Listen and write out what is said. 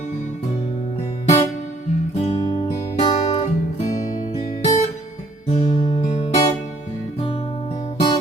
(no speech)